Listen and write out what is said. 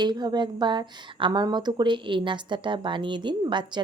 এইভাবে একবার আমার মতো করে এই নাস্তাটা বানিয়ে দিন, বাচ্চা।